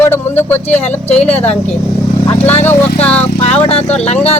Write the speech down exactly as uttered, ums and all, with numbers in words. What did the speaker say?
కూడా ముందుకు వచ్చి హెల్ప్ చేయలేదు ఆమెకి. అట్లాగా ఒక పావడాతో లంగా.